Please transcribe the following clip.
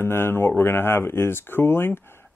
And then what we're going to have is cooling.